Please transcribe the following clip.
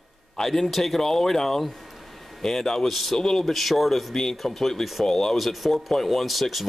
I didn't take it all the way down, and I was a little bit short of being completely full. I was at 4.16